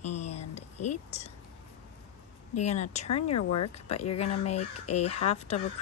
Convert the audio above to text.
And 8. You're going to turn your work, but you're going to make a half double